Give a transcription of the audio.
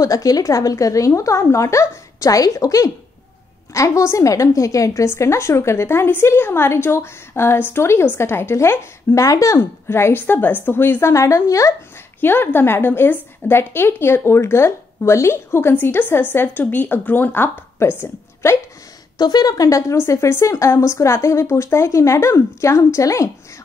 खुद अकेले ट्रैवल कर रही हूँ, तो I am not a child, okay. And वो उसे मैडम कह के एड्रेस करना शुरू कर देता है। एंड इसीलिए हमारी जो स्टोरी है उसका टाइटल है madam rides the bus. तो who is the madam here? Here the madam is that 8-year-old girl Valli, who considers herself to be a grown up person, right? तो फिर अब कंडक्टर उसे फिर से मुस्कुराते हुए पूछता है कि मैडम क्या हम चलें?